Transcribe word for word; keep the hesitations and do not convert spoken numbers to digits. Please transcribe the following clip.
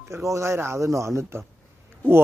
Kerkei ak Cyrus inoniton.